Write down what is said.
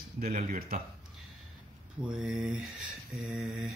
De la libertad. Pues.